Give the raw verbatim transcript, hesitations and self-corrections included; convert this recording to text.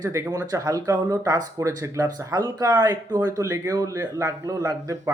দেখে মনে হচ্ছে হালকা হলেও টাচ করেছে গ্লাভস, হালকা একটু হয়তো লেগেও লাগলেও লাগতে পারে।